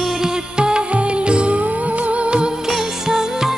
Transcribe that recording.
तेरे पहलू के।